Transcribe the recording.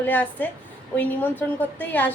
চলে আসছে, ওই নিমন্ত্রণ করতেই।